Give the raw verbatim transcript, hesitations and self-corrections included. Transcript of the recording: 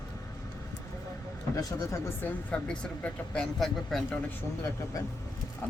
এটার সাথে থাকবে সেম ফ্যাব্রিক্সের উপরে একটা প্যান্ট থাকবে। প্যান্টটা অনেক সুন্দর একটা প্যান্ট। আর